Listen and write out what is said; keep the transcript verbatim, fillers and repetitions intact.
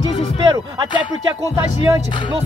Desespero, até porque é contagiante. Não.